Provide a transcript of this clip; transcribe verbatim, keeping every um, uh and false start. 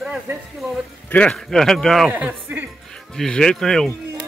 trezentos quilômetros. Não, de jeito nenhum.